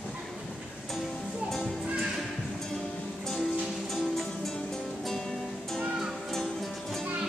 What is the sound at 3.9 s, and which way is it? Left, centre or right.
Music, centre.